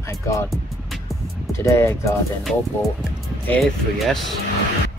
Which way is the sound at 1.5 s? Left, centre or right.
Left.